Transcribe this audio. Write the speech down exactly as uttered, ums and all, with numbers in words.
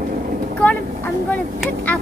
Gonna, I'm gonna pick.